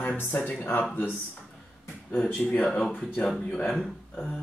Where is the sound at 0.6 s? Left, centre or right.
Left.